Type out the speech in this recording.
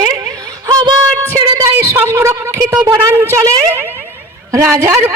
আবার ছেড়ে দেয় সংরক্ষিত বনাঞ্চলে। রাজার।